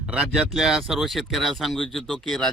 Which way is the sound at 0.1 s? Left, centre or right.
Centre.